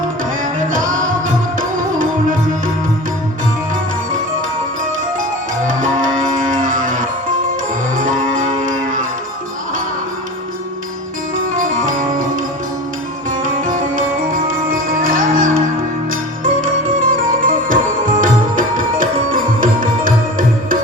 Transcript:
ઘેર જાવ ગમતું નથી.